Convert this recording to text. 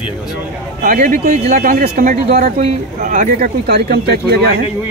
दिया गया। आगे भी कोई जिला कांग्रेस कमेटी द्वारा कोई आगे का कोई कार्यक्रम तय किया गया है?